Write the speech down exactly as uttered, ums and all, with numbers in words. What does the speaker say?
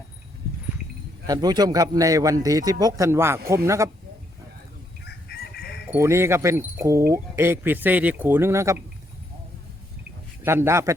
ท่านผู้ชมครับในวันที่ สิบหก ธันวาคมนะครับ คู่นี้ก็เป็นคู่เอกพิเศษอีกคู่หนึงนะครับ ลันดาเพชร